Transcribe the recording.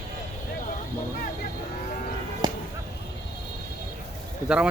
তো যারা আমার